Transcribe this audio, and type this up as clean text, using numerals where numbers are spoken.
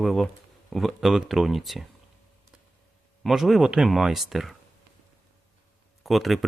В електроніці. Можливо, той майстер, котрий.